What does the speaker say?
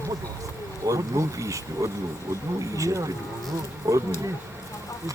Одну пісню, одну, одну і ще піду. Одну.